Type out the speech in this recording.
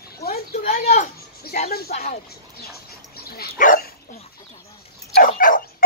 وانتوا بقى مش عاملين حاجة.